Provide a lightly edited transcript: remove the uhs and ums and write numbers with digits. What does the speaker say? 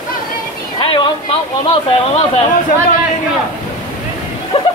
哎，王茂成，王茂成，王茂成。